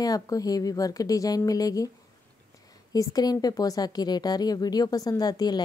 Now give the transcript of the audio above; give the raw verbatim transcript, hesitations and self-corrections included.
आपको heavy work design मिलेगी। Screen पे पोशाक की रेट आ रही है। वीडियो पसंद आती है।